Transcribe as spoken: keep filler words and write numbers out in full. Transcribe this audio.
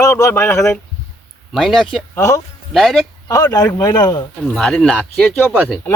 Door મારી નાખે. મારી નાખશે? હો. ડાયરેક્ટ? હો, ડાયરેક્ટ મારી નાખે. મારે નાખશે ચો પાસે?